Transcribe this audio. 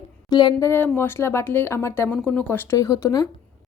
ব্লেন্ডারে মশলা বাটলে আমার তেমন কোনো কষ্টই হতো না।